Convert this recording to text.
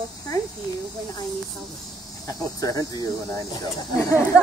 Turn to you when I need help. I will turn to you when I need help.